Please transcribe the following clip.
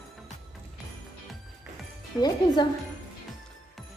يا كنزه.